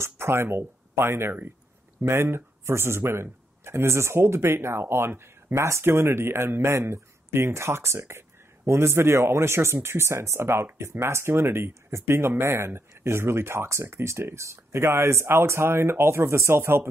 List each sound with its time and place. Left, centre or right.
0.0 s speech: right